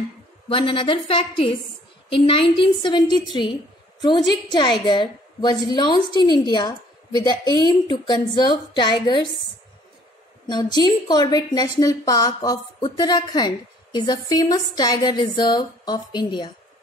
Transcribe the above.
One another fact is, in 1973, Project Tiger was launched in India with the aim to conserve tigers. Now, Jim Corbett National Park of Uttarakhand is a famous tiger reserve of India.